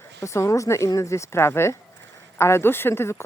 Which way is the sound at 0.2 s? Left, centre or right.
Left.